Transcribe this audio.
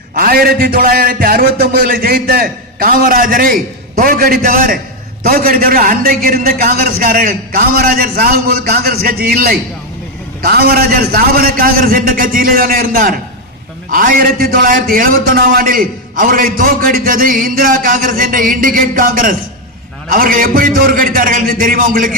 1969 ஜெயித்த காமராஜரை தோற்கடித்தவர் அன்றைக்கு இருந்த காங்கிரஸ்காரர்கள். காமராஜர் சாகும்போது காங்கிரஸ் கட்சி இல்லை. காமராஜர் ஸ்தாபன காங்கிரஸ் என்ற கட்சியிலே தானே இருந்தார். 1971ஆம் ஆண்டில் அவர்களை தோற்கடித்தது இந்திரா காங்கிரஸ் என்ற இண்டிகேட் காங்கிரஸ். அவர்கள் எப்படி தோற்கடித்தார்கள் என்று தெரியுமா உங்களுக்கு?